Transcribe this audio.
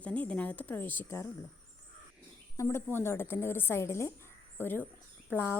തന്നെ ഇതിനകത്ത് പ്രവേശിക്കാറുള്ളൂ. നമ്മുടെ പൂന്തോട്ടത്തിന്റെ ഒരു സൈഡിൽ ഒരു പ്ലാവ്.